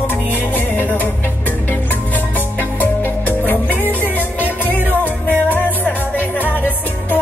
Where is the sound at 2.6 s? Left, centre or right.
Left.